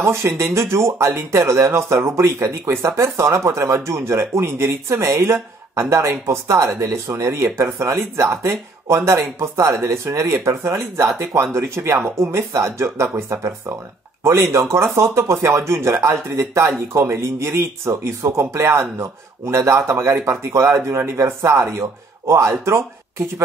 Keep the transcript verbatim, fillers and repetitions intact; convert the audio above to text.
Scendendo giù, all'interno della nostra rubrica di questa persona potremo aggiungere un indirizzo email, andare a impostare delle suonerie personalizzate o andare a impostare delle suonerie personalizzate quando riceviamo un messaggio da questa persona. Volendo, ancora sotto possiamo aggiungere altri dettagli come l'indirizzo, il suo compleanno, una data magari particolare di un anniversario o altro che ci